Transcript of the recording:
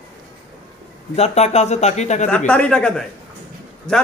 যার টাকা আছে তাকেই টাকা দিবে, তারই টাকা দেয়। যার।